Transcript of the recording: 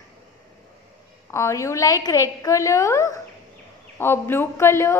Are you like red color or blue color?